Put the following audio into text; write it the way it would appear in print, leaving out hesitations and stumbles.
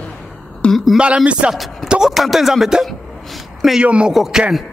Mbala misato tokotante Nzambe te. Me yo moko Ken.